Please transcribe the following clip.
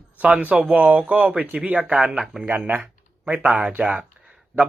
ซอนโซวอลก็เป็นทีมที่อาการหนักเหมือนกันนะ ไม่ต่างจาก